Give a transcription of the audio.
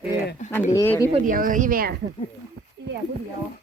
นั่นดีมีผู้เดียวเอออีแม่ อีแม่ผู้เดียว